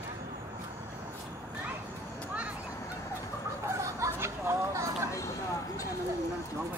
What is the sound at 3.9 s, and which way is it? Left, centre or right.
Chatter, right.